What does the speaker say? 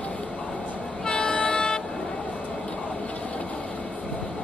(no speech)